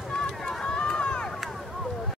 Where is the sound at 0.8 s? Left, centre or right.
Left.